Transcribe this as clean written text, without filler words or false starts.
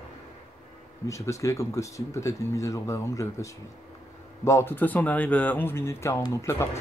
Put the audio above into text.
Lui, je sais pas ce qu'il a comme costume, peut-être une mise à jour d'avant que j'avais pas suivi. Bon, de toute façon, on arrive à 11 minutes 40, donc la partie.